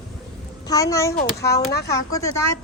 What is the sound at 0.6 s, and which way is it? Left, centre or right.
Speech, centre.